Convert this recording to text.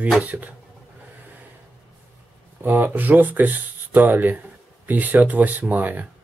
Весит. А жесткость стали 58.